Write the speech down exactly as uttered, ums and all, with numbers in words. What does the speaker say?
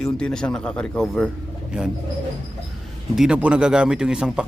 Unti na siyang nakaka-recover. Yan. Hindi na po nagagamit yung isang.